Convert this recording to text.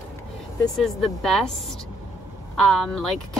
This is the best like